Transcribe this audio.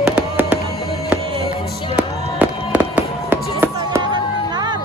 Esta ya es el final.